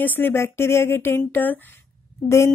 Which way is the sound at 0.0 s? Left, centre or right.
Left.